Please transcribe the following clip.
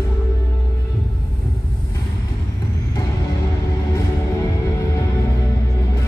(no speech)